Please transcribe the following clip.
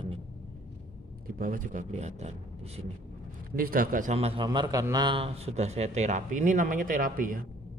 Di bawah juga kelihatan di sini. Ini sudah agak samar-samar karena sudah saya terapi. Ini namanya terapi ya.